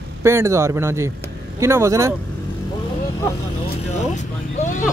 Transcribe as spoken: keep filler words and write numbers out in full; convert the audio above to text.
पैंठ हज़ार रुपये ना जी। कितना वजन है?